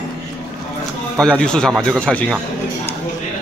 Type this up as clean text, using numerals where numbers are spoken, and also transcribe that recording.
大家去市场买这个菜心啊。